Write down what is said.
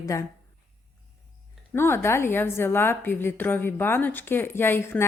Йде. Ну, а далі я взяла півлітрові баночки, я їх не